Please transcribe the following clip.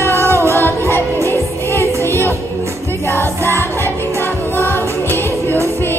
What happiness is to you, because I'm happy, come along if you feel.